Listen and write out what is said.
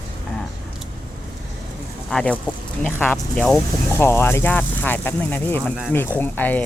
เดี๋ยวผมนี่ครับ เดี๋ยวผมขออนุญาตถ่ายแป๊บหนึ่งนะพี่ มันมีคงไอ